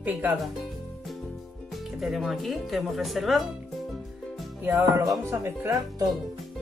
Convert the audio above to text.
Picada que tenemos aquí, que hemos reservado. Y ahora lo vamos a mezclar todo.